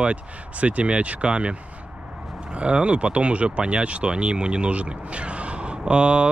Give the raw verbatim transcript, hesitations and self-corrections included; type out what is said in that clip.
С этими очками. Ну и потом уже понять, что они ему не нужны.